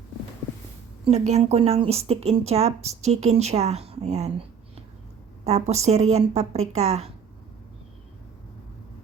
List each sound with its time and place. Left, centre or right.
1.0 s speech: right